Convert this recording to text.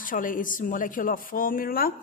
Actually, its molecular formula.